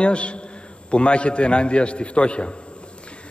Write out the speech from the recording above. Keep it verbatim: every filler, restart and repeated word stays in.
Που μάχεται ενάντια στη φτώχεια.